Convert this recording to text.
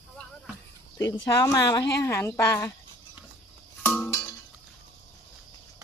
ตื่นเช้ามามาให้อาหารปลา